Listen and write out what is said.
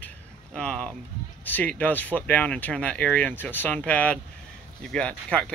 Seat does flip down and turn that area into a sun pad. You've got cockpit.